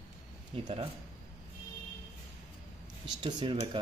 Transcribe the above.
ಈ ಥರ ಇಷ್ಟು ಸೀಳಬೇಕಾ.